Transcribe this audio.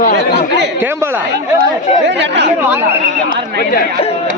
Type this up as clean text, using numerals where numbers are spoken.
கேம்பாலா.